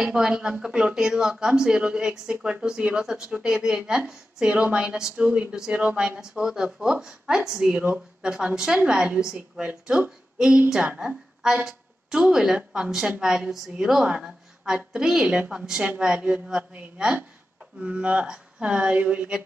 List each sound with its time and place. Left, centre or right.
0.0 s speech: centre
5.2 s speech: right
9.7 s a woman's voice: right